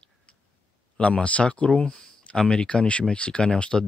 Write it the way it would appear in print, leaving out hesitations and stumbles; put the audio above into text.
La masacru, americanii și mexicanii au stat.